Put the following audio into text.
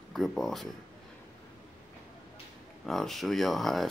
grip off it. I'll show y'all how it